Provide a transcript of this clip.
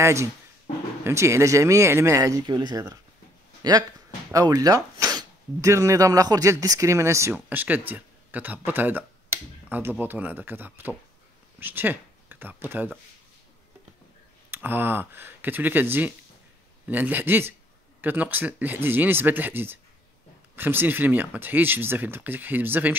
المعادن، فهمتي؟ على جميع المعادن كيولي تيضرب، ياك؟ أو لا دير النظام الآخر ديال ال discrimination. اش كدير؟ كتهبط هذا ال bouton هذا كتهبطو، شتيه؟ كتهبط هذا، كتولي كتجي لعند الحديد، كتنقص الحديد، هي نسبة الحديد 50%، ما تحيدش بزاف، الا بقيتي كتحيد بزاف. يمشي.